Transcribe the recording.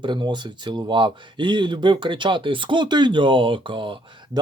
Приносив, цілував і любив кричати "Скотиняка!"